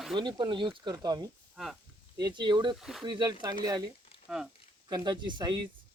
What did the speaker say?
दोन्ही पण यूज करतो आम्ही. याचे एवढे खूप रिझल्ट चांगले आले. कंदाची साईज.